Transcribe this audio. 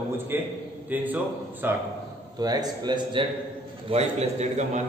बहुभुज के 360। तो x plus z y plus z का मान।